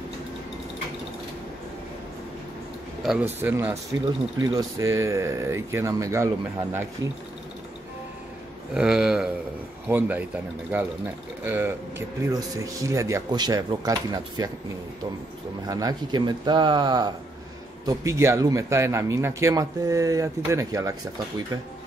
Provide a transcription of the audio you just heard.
Άλλος ένας φίλος μου πλήρωσε, είχε ένα μεγάλο μηχανάκι, Honda ήταν μεγάλο, ναι, και πλήρωσε 1200 ευρώ κάτι να του φτιάχνει το μηχανάκι και μετά το πήγε αλλού μετά ένα μήνα και έμαθε γιατί δεν έχει αλλάξει αυτά που είπε.